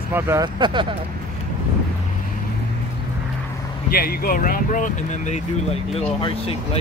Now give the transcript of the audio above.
My bad. Yeah, you go around, bro, and then they do like little heart-shaped lights.